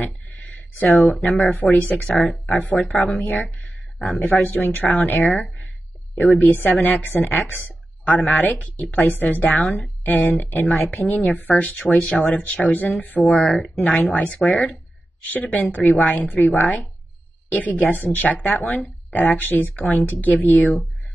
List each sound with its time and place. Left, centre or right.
0.0 s a sound: left
1.2 s speech: left
6.4 s speech: left